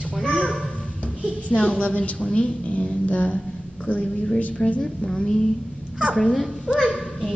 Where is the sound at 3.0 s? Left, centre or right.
Left.